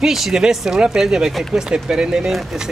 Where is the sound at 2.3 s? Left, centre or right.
Centre.